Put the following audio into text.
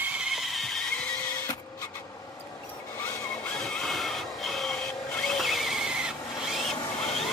(no speech)